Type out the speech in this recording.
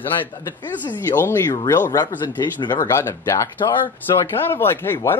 And I think this is the only real representation we've ever gotten of Daktar. So I kind of like, hey, why